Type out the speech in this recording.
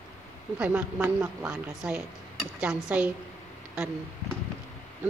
มันไผมักมันมักหวานก็ใส่ อาจารย์ใส่อันน้